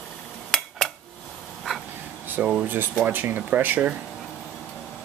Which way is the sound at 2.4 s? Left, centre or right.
Centre.